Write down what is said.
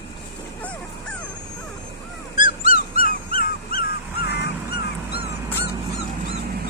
(no speech)